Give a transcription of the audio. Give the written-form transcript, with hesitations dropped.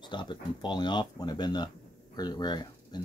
Stop it from falling off when I bend the where I bend.